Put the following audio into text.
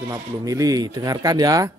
mili. Dengarkan ya.